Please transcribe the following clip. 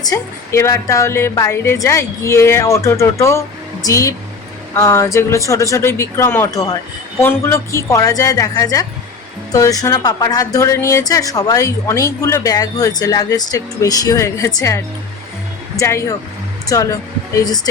এবার তাহলে বাইরে যাই, গিয়ে অটো টোটো জিপ, যেগুলো ছোটো ছোটোই বিক্রম অটো হয়, কোনগুলো কি করা যায় দেখা যাক। তো সোনা পাপার হাত ধরে নিয়েছে, আর সবাই অনেকগুলো ব্যাগ হয়েছে, লাগেজটা একটু বেশি হয়ে গেছে আর কি। যাই হোক চলো, এই যে।